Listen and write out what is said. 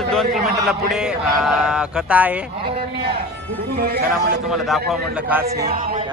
2 किलोमीटरला पुढे कथा आहे. चला म्हटलं तुम्हाला दाखवा म्हटलं खास हे.